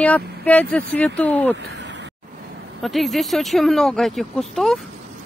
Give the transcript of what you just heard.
Опять зацветут. Вот их здесь очень много, этих кустов.